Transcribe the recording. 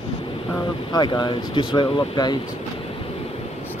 Hi guys, just a little update.